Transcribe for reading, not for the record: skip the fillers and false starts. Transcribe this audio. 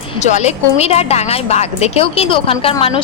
জলে কুমির আর ডাঙায় বাঘ দেখেও কিন্তু ওখানকার মানুষ।